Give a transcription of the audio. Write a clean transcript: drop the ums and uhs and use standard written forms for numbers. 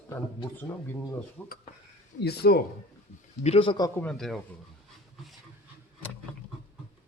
난 못 쓰나? 미는 수? 있어. 밀어서 깎으면 돼요, 그거.